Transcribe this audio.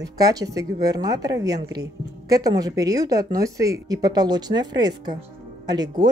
В качестве губернатора Венгрии. К этому же периоду относится и потолочная фреска «Аллегория.